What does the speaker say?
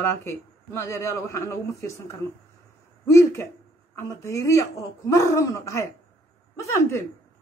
Walaalkay, ma adeeryaalo, waxaan anaguma fiirsan karno wiilka ama dayriya oo kuma rabno dhahaya. Ma fahamteen?